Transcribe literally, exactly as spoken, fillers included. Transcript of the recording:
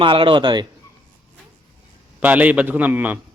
ఆలగడ పోతుంది. పాలే బతుకుందాం మనం.